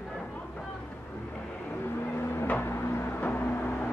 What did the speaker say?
(no speech)